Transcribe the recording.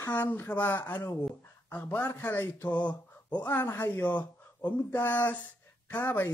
Waxaan rabaa anigu akhbaar kalayto oo aan hayo oo middaas kaabay.